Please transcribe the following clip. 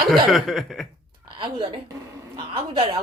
아구 잘해. 아구 잘해. 아구 잘해.